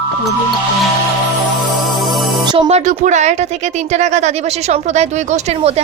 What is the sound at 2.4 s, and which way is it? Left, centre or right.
A woman's voice, centre.